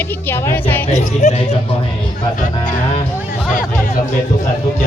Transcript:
พี่เกียวว่า อยากได้สิ่งใดก็ขอให้ปรารถนานะครับ ให้สำเร็จทุกอันทุกอย่า